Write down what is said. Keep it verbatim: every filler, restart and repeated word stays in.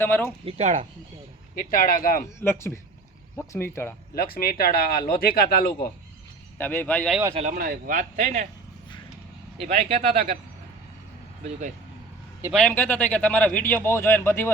તમારું? ઈટાળા. ઈટાળા ગામ. લક્ષ્મી, લક્ષ્મી ઈટાળા. લક્ષ્મી ઈટાળા, આ લોધિકા તાલુકો. ત્યાં બે ભાઈ આવ્યા છે એટલે હમણાં એક વાત થઈ ને એ ભાઈ કહેતા હતા કે બીજું કઈ, એ ભાઈ એમ કહેતા હતા કે તમારા વિડીયો બહુ જોઈએ ને બધી.